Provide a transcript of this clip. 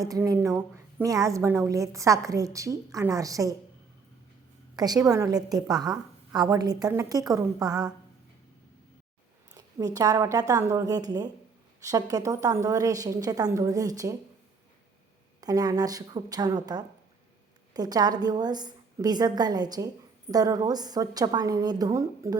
मैत्रिणींनो, मी आज बनवलेत साखरेची अनारसे. कसे बनवलेत ते पहा. आवडले तर नक्की करून पहा. मी 4 वाट्या तांदूळ घेतले. शक्यतो तांदूळ रेशनचे तांदूळ घ्यायचे, त्याने अनारसे खूप छान होतात. ते 4 दिवस भिजत घालायचे. दररोज स्वच्छ पाण्याने धुवून.